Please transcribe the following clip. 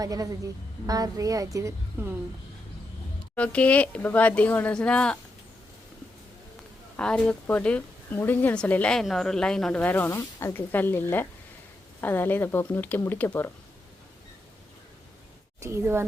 என்ன செஞ்சு 6:30 ஆச்சுது. ஓகே, இப்போ பார்த்தீங்கன்னு சொன்னால் ஆரி ஒர்க் போட்டு முடிஞ்சுன்னு சொல்லல, இன்னொரு லைன் ஒன்று வரணும். அதுக்கு கல் இல்லை, அதால் இதை இப்போ முடிக்க போகிறோம். இது வந்து.